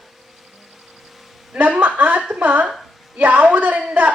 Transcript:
ನಮ್ಮ ಆತ್ಮ ಯಾವುದರಿಂದ?